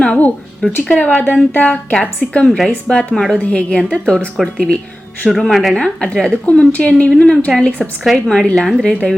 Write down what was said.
ನಾವು ರುಚಿಕರವಾದಂಥ capsicum rice Baat ಮಾಡೋದು ಹೇಗೆ ಅಂತ ತೋರಿಸ್ಕೊಡ್ತೀವಿ. ಶುರು ಮಾಡೋಣ. ಆದರೆ ಅದಕ್ಕೂ ಮುಂಚೆ ನೀವಿನ್ನೂ ನಮ್ಮ ಚಾನಲಿಗೆ ಸಬ್ಸ್ಕ್ರೈಬ್ ಮಾಡಿಲ್ಲ ಅಂದರೆ ದಯವಿಟ್ಟು.